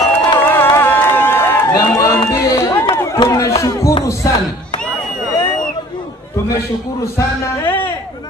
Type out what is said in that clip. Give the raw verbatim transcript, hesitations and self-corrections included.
Na mwambie tumeshukuru sana, tumeshukuru sana.